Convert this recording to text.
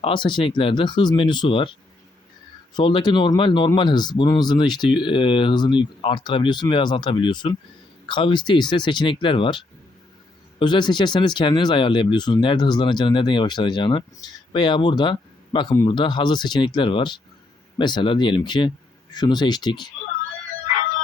Alt seçeneklerde hız menüsü var. Soldaki normal hız. Bunun hızını işte hızını arttırabiliyorsun veya azaltabiliyorsun. Kaviste ise seçenekler var. Özel seçerseniz kendiniz ayarlayabiliyorsunuz. Nerede hızlanacağını, nerede yavaşlanacağını. Veya burada bakın burada hazır seçenekler var. Mesela diyelim ki şunu seçtik.